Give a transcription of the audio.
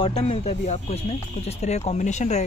Bottom मिलता है भी आपको इसमें कुछ इस तरह का कॉम्बिनेशन रहेगा।